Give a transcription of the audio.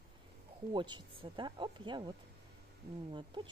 Хочется, да? Оп, я вот по